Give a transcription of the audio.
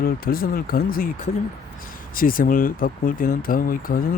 달성할 가능성이 커집니다. 시스템을 바꿀 때는 다음의 과정을